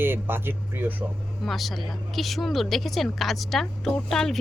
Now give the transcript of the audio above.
Budget প্রিয় সব। মাশাআল্লাহ, কি সুন্দর দেখেছেন কাজটা টোটাল।